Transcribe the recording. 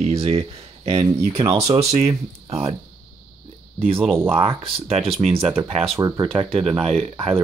Easy. And you can also see these little locks. That just means that they're password protected, and I highly